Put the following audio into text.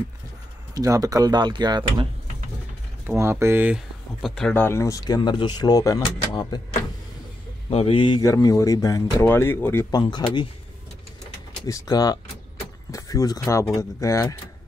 जहाँ पे कल डाल के आया था मैं, तो वहाँ पे पत्थर डालने, उसके अंदर जो स्लोप है ना वहाँ पे। तो अभी गर्मी हो रही भयंकर वाली, और ये पंखा भी इसका फ्यूज ख़राब हो गया है।